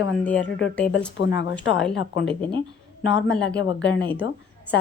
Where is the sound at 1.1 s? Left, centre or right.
Left.